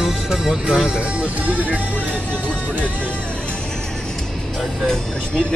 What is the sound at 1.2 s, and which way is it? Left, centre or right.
Music, right.